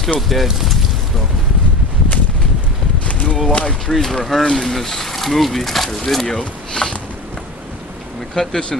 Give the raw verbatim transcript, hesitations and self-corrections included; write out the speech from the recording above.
Still dead, so no live trees were harmed in this movie or video. I'm gonna cut this in.